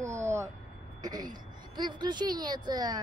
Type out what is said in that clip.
При включении это.